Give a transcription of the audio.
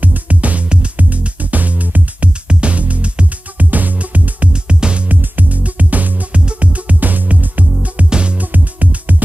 (no speech)